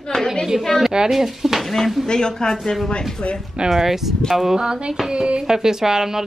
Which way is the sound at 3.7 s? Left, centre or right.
Centre.